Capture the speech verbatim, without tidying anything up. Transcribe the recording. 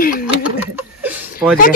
पहुंच गए।